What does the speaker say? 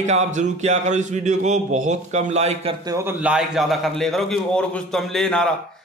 आप जरूर किया करो इस वीडियो को, बहुत कम लाइक करते हो तो लाइक ज्यादा कर ले करो कि और कुछ तो हम ले ना रहा।